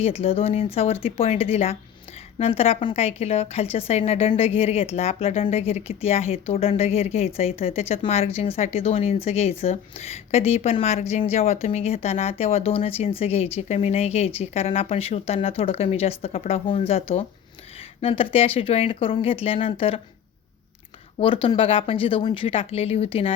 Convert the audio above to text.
घेतलं, 2 इंचावरती पॉईंट दिला. नंतर आपण काय केलं, खालच्या साईडनं दंडघेर घेतला. आपला दंडघेर किती आहे तो दंडघेर घ्यायचा इथं. त्याच्यात मार्जिंगसाठी 2 इंच घ्यायचं. कधी पण मार्जिंग जेव्हा तुम्ही घेताना तेव्हा 2च इंच घ्यायची, कमी नाही घ्यायची, कारण आपण शिवताना थोडं कमी जास्त कपडा होऊन जातो. नंतर ते असे जॉईंट करून घेतल्यानंतर वरतून बघा आपण जिथं उंची टाकलेली होती ना.